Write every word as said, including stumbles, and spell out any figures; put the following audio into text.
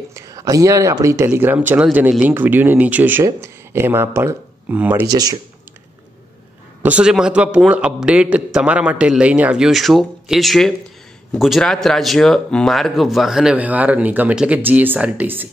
અહીંયા અને આપણી ટેલિગ્રામ ચેનલ, જેની લિંક વિડીયોની નીચે છે, એમાં પણ મળી જશે. દોસ્તો, જે મહત્વપૂર્ણ અપડેટ તમારા માટે લઈને આવ્યો છું એ છે ગુજરાત રાજ્ય માર્ગ વાહન વ્યવહાર નિગમ એટલે કે જીએસઆરટીસી.